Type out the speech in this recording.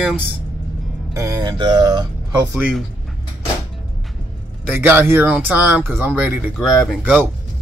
And hopefully they got here on time, because I'm ready to grab and go.